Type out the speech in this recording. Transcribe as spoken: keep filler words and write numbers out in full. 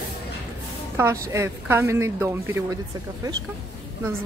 Taş Ev, каменный дом, переводится кафешка.